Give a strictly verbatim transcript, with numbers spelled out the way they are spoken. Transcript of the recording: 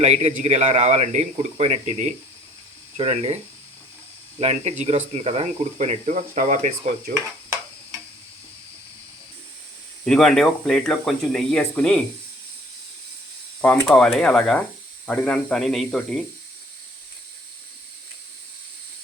లైట్గా జిగురు ఇలా రావాలండి, కుడికిపోయినట్టు ఇది. చూడండి, ఇలా అంటే జిగురు వస్తుంది కదా, కుడికిపోయినట్టు. స్టవ్ ఆపేసుకోవచ్చు. ఇదిగోండి, ఒక ప్లేట్లో కొంచెం నెయ్యి వేసుకుని పాముకోవాలి. అలాగా అడిగినంత నెయ్యితోటి.